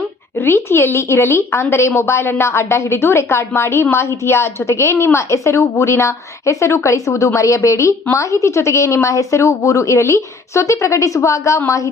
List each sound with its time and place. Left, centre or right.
0.3 s a woman's voice: left